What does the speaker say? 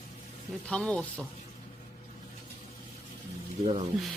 다 먹었어. 네가 다 먹어.